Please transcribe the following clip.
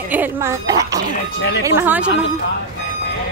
El más. Joncho, más.